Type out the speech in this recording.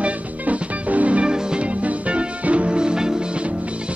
(no speech)